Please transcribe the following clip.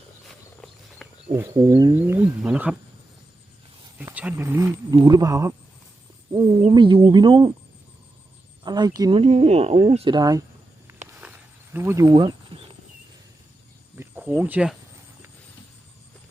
โอ้โห มาแล้วครับ action แบบนี้อยู่หรือเปล่าครับ โอ้ไม่อยู่พี่น้อง อะไรกินวะเนี่ยโอ้เสียดาย นึกว่าอยู่ครับ บิดโค้งเชีย